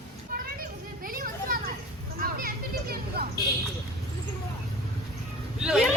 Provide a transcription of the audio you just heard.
வெளிய வந்துடாத. அப்படியே.